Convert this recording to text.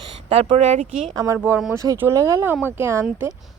তারপরে আর কি আমার বরমশাই চলে গেল আমাকে আনতে।